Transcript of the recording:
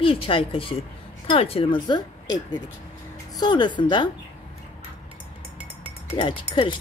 Bir çay kaşığı tarçınımızı ekledik. Sonrasında birazcık karıştırdık.